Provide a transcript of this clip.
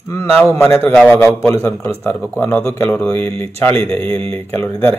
ನಾವು ಮನೆ ಹತ್ರ ಆವಾಗ ಪೊಲೀಸರನ್ನು ಕಳಿಸ್ತಾ ಇರಬೇಕು ಅನ್ನೋದು ಕೆಲವರು ಇಲ್ಲಿ ಚಾಳಿ ಇದೆ, ಇಲ್ಲಿ ಕೆಲವರು ಇದ್ದಾರೆ.